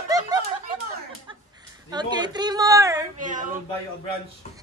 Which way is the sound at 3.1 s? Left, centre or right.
Right.